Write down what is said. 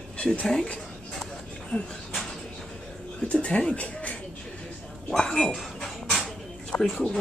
See the tank? Look at the tank. Wow. It's pretty cool.